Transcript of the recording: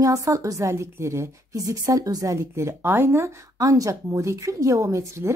Kimyasal özellikleri, fiziksel özellikleri aynı ancak molekül geometrileri